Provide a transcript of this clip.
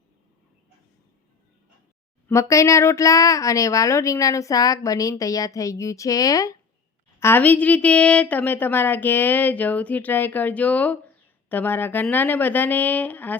મકાઈના રોટલા અને વાલોર રીંગણાનું શાક બનીને તૈયાર થઈ ગયું છે. આવી જ રીતે તમે તમારા ઘેર જરૂરથી ટ્રાય કરજો. તમારા ઘરનાને બધાને આ.